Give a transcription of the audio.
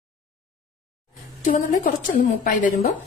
ചുവന്നുള്ളി കുറച്ചൊന്ന് മൂപ്പായി വരുമ്പോൾ